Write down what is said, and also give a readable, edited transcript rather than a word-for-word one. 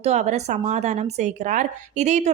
அவரை சமாதானம் செய்கிறார். இதை.